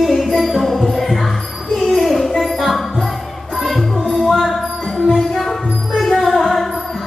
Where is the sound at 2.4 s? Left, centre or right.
Centre.